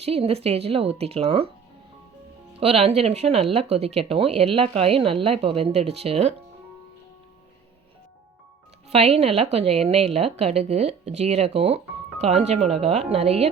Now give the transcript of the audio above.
இந்த ஸ்டேஜில் ஊற்றிக்கலாம். ஒரு 5 நிமிஷம் நல்லா கொதிக்கட்டும். எல்லா காயும் நல்லா இப்போ வெந்துடுச்சு. ஃபைனலாக கொஞ்சம் எண்ணெயில் கடுகு, ஜீரகம், காஞ்ச மிளகா, நிறைய.